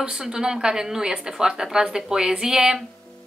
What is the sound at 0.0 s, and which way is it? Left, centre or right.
Speech, centre.